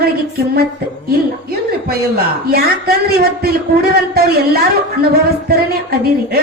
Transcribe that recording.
ಕಿಮ್ಮತ್ ಇಲ್ಲ. ಇಲ್ರಿಪ್ಪ, ಇಲ್ಲ. ಯಾಕಂದ್ರೆ ಇವತ್ತು ಇಲ್ಲಿ ಕೂಡಿರಂತವ್ರು ಎಲ್ಲಾರು ಅನುಭವಿಸ್ತಾರನೆ ಅದಿರಿ.